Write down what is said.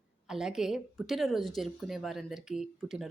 అలాగే పుట్టినరోజు జరుపుకునే వారందరికీ పుట్టినరోజు.